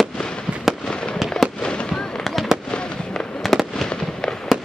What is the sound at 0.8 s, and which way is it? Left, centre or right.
Fireworks, left.